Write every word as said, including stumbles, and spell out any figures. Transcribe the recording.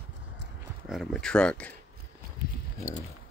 Out of my truck. Uh,